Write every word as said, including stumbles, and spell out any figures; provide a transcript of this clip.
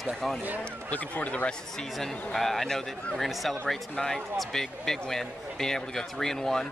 Back on it. Looking forward to the rest of the season. Uh, I know that we're going to celebrate tonight. It's a big, big win, being able to go three and one.